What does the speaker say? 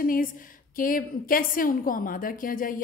Is कि कैसे उनको आमादा किया जाए।